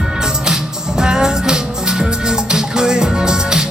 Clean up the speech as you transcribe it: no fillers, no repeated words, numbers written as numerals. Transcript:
แม้เราเคยไม่คุย